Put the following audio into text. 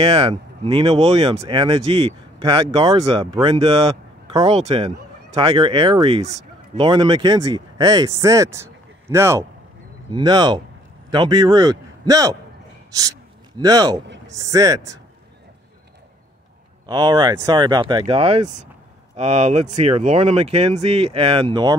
Ann, Nina Williams, Anna G, Pat Garza, Brenda Carlton, Tiger Aries, Lorna McKenzie. Hey, sit. No. No. Don't be rude. No. Shh. No. Sit. All right. Sorry about that, guys. Let's see here. Lorna McKenzie and Norma.